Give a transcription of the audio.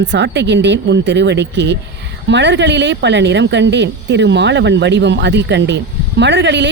சாட்டுகின்றேன் உன் திருவடிக்கே. மலர்களிலே பல நிறம் கண்டேன், திருமாலவன் வடிவம் அதில் கண்டேன். மலர்களிலே.